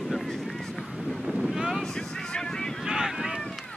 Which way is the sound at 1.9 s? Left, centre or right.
Centre.